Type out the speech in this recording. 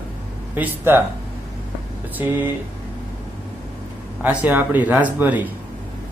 પિસ્તા, પછી આ છે આપણી રાસબરી.